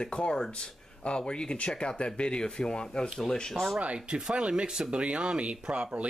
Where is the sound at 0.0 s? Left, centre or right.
Left.